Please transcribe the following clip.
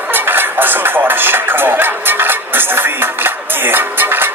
On some party shit, come on. Mr. V, yeah.